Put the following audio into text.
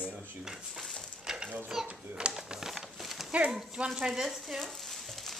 I know she knows what to do. Here, do you want to try this too?